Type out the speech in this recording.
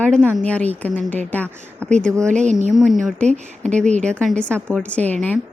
നന്ദി അറിയിക്കുന്നുണ്ട് കേട്ടോ. അപ്പോൾ ഇതുപോലെ ഇനിയും മുന്നോട്ട് എന്റെ വീഡിയോ കണ്ട് സപ്പോർട്ട് ചെയ്യണേ.